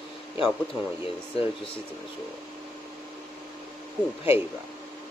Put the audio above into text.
要有不同的颜色，就是怎么说，互配吧。